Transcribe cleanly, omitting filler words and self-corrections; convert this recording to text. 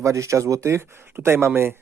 20 zł. Tutaj mamy